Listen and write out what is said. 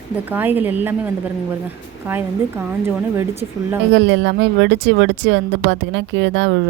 இந்த காய்கள் எல்லாமே வந்து பாருங்க, காய் வந்து காஞ்சோடனே வெடித்து ஃபுல்லாக காய்கள் எல்லாமே வெடித்து வெடித்து வந்து பார்த்திங்கன்னா கீழே தான் விழும்.